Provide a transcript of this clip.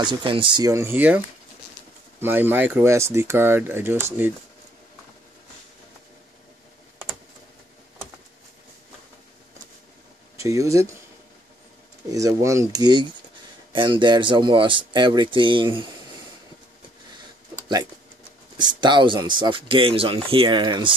As you can see on here, my micro SD card, I just need to use it. Is a 1 gig, and there's almost everything, like thousands of games on here and